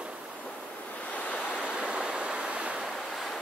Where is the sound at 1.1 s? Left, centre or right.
Left.